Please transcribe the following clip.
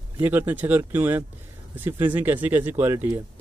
ये कर्टन अच्छा कर क्यों है, इसकी फिनिशिंग कैसी कैसी क्वालिटी है।